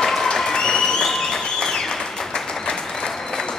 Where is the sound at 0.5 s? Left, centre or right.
Left.